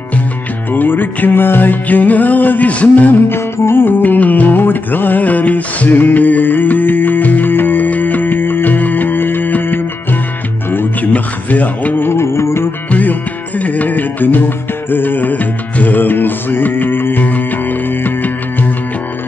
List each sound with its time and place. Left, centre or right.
0.7 s music: left
3.5 s music: left
12.9 s music: left